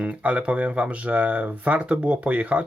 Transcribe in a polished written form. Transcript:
Ale powiem Wam, że warto było pojechać.